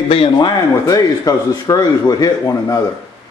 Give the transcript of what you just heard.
Be in line with these because the screws would hit one another.